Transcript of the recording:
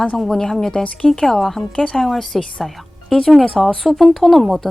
성분이 함유된 스킨케어와 함께 사용할 수 있어요. 이 중에서 수분 토너 모드는